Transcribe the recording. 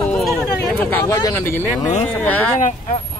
Ini muka gua jangan diginiin nih ya.